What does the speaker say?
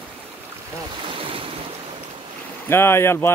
يا.